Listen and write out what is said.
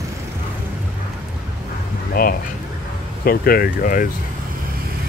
It's okay, guys.